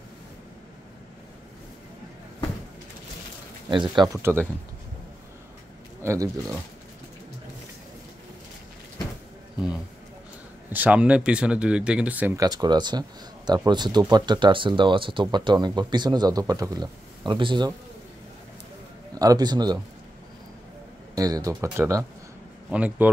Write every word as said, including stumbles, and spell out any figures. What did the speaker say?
এই যে কাপড়টা দেখেন, এদিক দিয়ে দাও। হুম, সামনে পিছনে দুই দিক দিয়ে কিন্তু সেম কাজ করা আছে। তারপর হচ্ছে দোপাট্টা টার্সেল দেওয়া আছে, দোপাট্টা অনেক বড়। পিছনে যাও, দোপাট্টা খুলে আরো পিছনে যাও, আরো পিছনে যাও। এই যে দোপাট্টাটা অনেক বড়।